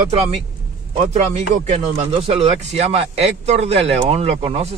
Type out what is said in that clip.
Otro amigo que nos mandó saludar que se llama Héctor de León. ¿Lo conoces?